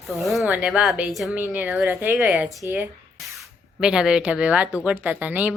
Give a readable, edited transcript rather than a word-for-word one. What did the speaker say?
તો હું અને બા બે જમીને નવરા થઈ ગયા છીએ. બેઠા બેઠા બે વાતું કરતા હતા, નહીં?